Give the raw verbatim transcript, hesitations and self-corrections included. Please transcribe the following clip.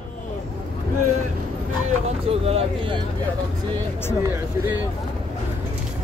في خمسة وثلاثين، في خمسين، في عشرين.